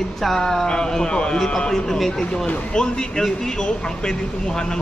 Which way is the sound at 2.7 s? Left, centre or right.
Left.